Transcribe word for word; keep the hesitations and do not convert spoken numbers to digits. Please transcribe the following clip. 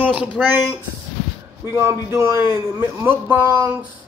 Doing some pranks. We're gonna be doing mukbangs.